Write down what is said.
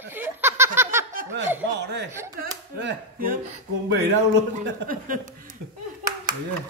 Đây, bỏ đây. Đây, cùng bể đâu luôn. Thấy chưa?